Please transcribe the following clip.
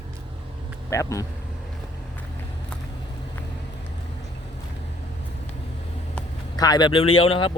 แป๊บ ถ่ายแบบเรียวๆนะครับ